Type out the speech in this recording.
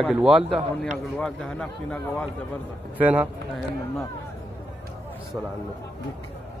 الوالدة. هون ناقة الوالدة، هناك في ناقة والده برضه. فينها؟ هاي هناك. الصلاة على النبي.